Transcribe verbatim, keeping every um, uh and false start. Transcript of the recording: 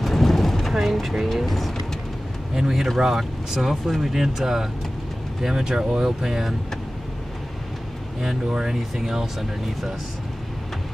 Pine trees. And we hit a rock, so hopefully we didn't uh, damage our oil pan and or anything else underneath us.